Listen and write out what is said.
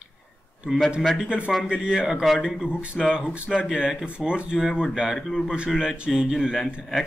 तो mathematical form के लिए according to Hooke's law, Hooke's law क्या है कि फोर्स जो है वो डायरेक्टली प्रोपोर्शनल है change in length.